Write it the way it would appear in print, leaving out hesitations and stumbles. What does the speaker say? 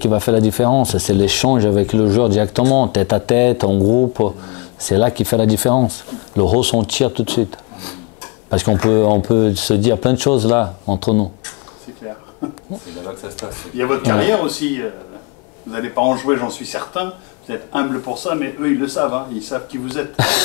Qui va faire la différence, c'est l'échange avec le joueur directement, tête à tête, en groupe. C'est là qui fait la différence. Le ressentir tout de suite. Parce qu'on peut se dire plein de choses là, entre nous. C'est clair. C'est là-bas que ça se passe. Il y a votre carrière aussi. Vous n'allez pas en jouer, j'en suis certain. Vous êtes humble pour ça, mais eux, ils le savent, hein. Ils savent qui vous êtes.